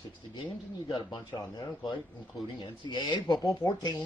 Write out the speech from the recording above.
60 games, and you got a bunch on there, including NCAA Football 14.